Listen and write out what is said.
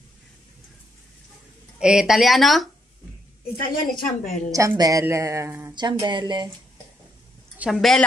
E italiano? Italiani ciambelle. Ciambelle. Ciambelle. Ciambella.